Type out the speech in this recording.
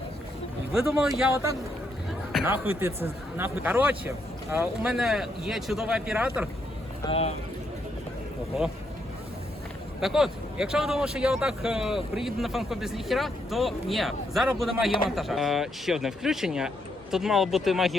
І ви думали, я отак. Нахуй ти це нахуй. Коротше, у мене є чудовий оператор. Ого. Так от, якщо ви думали, що я отак приїду на фанкон без ніхіра, то ні, зараз буде магія монтажа. Ще одне включення. Тут мало бути магія.